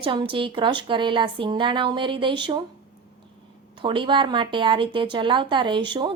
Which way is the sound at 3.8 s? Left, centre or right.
Right.